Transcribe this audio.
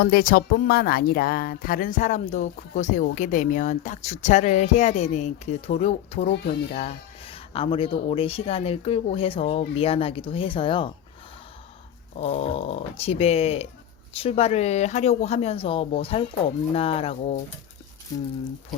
그런데 저뿐만 아니라 다른 사람도 그곳에 오게 되면 딱 주차를 해야 되는 그 도로변이라 아무래도 오래 시간을 끌고 해서 미안하기도 해서요. 집에 출발을 하려고 하면서 뭐 살 거 없나라고.